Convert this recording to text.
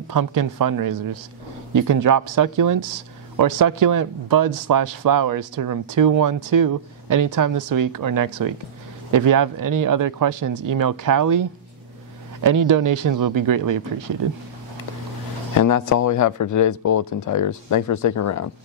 Pumpkin fundraisers. You can drop succulents or succulent buds slash flowers to room 212 anytime this week or next week. If you have any other questions, email Callie. Any donations will be greatly appreciated. And that's all we have for today's Bulletin, Tigers. Thanks for sticking around.